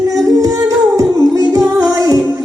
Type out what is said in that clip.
เนื้อนุ่มไม่ย่อย